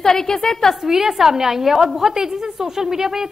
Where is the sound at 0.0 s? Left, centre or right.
Centre.